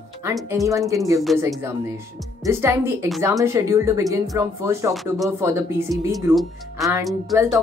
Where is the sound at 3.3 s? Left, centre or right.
Centre.